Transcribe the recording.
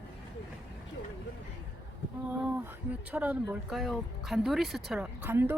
이 철화는 뭘까요? 간도리스 철화,